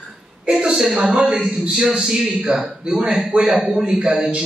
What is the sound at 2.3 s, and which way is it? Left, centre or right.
A man's voice, right.